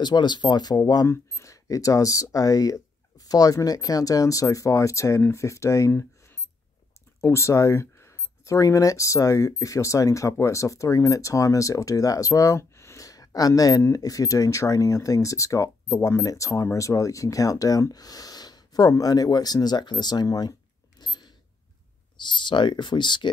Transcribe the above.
as well as 541, it does a 5-minute countdown, so 5, 10, 15. Also 3 minutes, so if your sailing club works off 3-minute timers, it'll do that as well. And then if you're doing training and things, it's got the 1 minute timer as well that you can count down from, and it works in exactly the same way. So if we skip